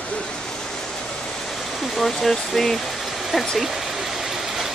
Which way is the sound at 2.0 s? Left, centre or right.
Centre.